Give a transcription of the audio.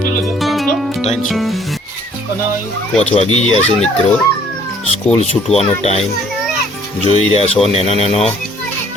300. 5 વાગી ગયા છે મિત્રો, સ્કૂલ છૂટવાનો ટાઈમ. જોઈ રહ્યા છો, નેનો નેનો.